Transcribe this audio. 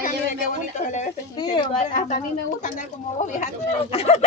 Mire qué bonito se le ve este chuncherito. Hasta a mí me gusta andar como vos viajando.